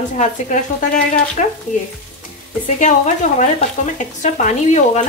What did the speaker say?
से हाथ से क्रश होता जाएगा आपका ये। इससे क्या होगा, जो हमारे पत्तों में एक्स्ट्रा पानी भी होगा ना।